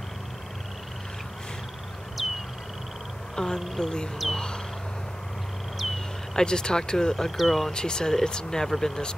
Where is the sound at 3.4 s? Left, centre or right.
Left.